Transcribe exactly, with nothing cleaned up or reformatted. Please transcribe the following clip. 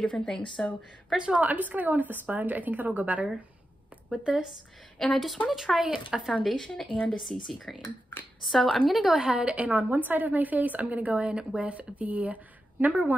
Different things. So first of all, I'm just gonna go in with a sponge. I think that'll go better with this. And I just wanna try a foundation and a C C cream. So I'm gonna go ahead and on one side of my face, I'm gonna go in with the number one.